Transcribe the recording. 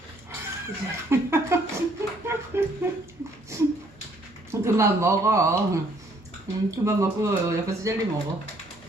그만 먹어. 그만 먹고 옆에서 젤리 먹어.